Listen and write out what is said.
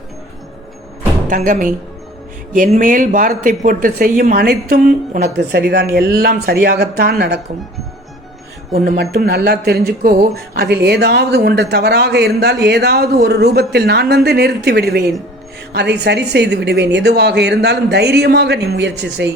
தங்கமே, என்மேல் பாரத்தை போட்டு செய்யும் அனைத்தும் உனக்கு சரிதான், எல்லாம் சரியாகத்தான் நடக்கும். ஒன்று மட்டும் நல்லா தெரிஞ்சுக்கோ, அதில் ஏதாவது ஒன்று தவறாக இருந்தால் ஏதாவது ஒரு ரூபத்தில் நான் வந்து நிறுத்தி விடுவேன், அதை சரி செய்து விடுவேன். எதுவாக இருந்தாலும் தைரியமாக நீ முயற்சி செய்.